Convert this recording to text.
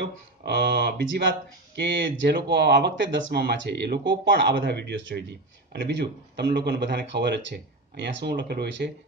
બીજી વાત કે જે લોકો આ વખતે દસમામાં છે એ લોકો પણ આ બધા વિડીયોઝ જોઈ લે. અને બીજું, તમને લોકોને બધાને ખબર જ છે, અહીંયા શું લખેલું હોય છે?